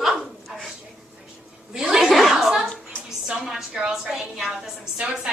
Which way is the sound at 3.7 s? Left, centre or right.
Centre.